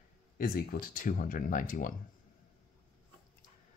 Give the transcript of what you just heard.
is equal to 291.